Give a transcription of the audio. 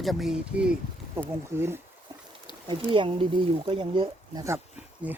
จะมีที่ตกลงพื้น ไอ้ที่ยังดีๆอยู่ก็ยังเยอะนะครับนี่